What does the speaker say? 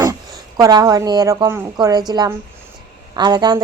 করা হয়নি, এরকম করেছিলাম। আর এখানে।